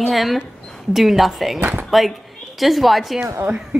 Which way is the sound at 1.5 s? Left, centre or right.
Right.